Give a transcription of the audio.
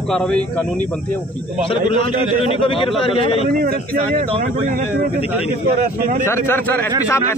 कार्रवाई कानूनी बनती है वो की जाए। सर गुरनाम सिंह चढ़ूनी को भी गिरफ्तार किया गया। Sir sir sir SP साहब।